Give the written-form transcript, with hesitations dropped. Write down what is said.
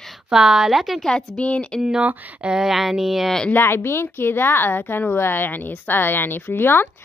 فلكن كاتبين انه يعني اللاعبين كذا كانوا يعني في اليوم.